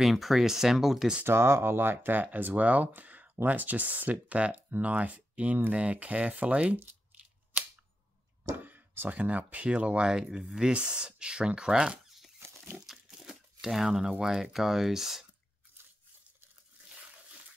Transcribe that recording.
Being pre-assembled this style, I like that as well. Let's just slip that knife in there carefully. So I can now peel away this shrink wrap. Down and away it goes.